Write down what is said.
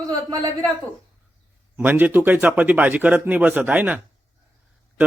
सोबत मला बी राहतो. म्हणजे तू काही चपाती भाजी करत नाही बसत आहे ना? तर.